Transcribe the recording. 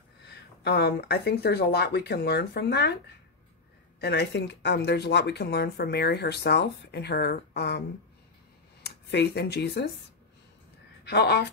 I think there's a lot we can learn from that. And I think there's a lot we can learn from Mary herself and her faith in Jesus. How